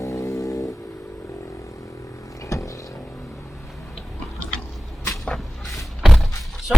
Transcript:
So